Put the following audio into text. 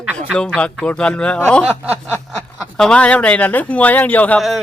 ลมพักกดพันมาเอ้า เข้ามายามใดนั่นเด้อหัวอย่างเดียวครับ